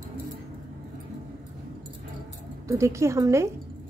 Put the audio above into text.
तो देखिए हमने